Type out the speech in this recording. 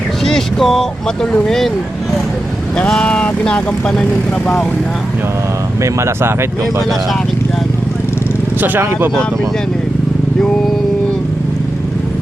Si Isko, matulungin. Kaya ginagampanan yung trabaho niya. Yeah, may malasakit May kumbaga. malasakit yan. So siya ang iboboto Ano namin mo? yan eh. Yung.